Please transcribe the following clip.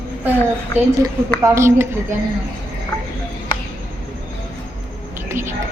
तर त्यांचे फोटो काढून घेतले त्यांना.